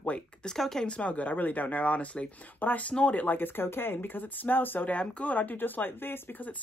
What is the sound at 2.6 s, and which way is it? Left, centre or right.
Speech, left.